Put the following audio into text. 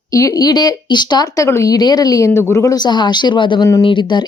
ಇಷ್ಟಾರ್ಥಗಳು ಈಡೇರಲಿ ಎಂದು ಗುರುಗಳು ಸಹ ಆಶೀರ್ವಾದವನ್ನು ನೀಡಿದ್ದಾರೆ.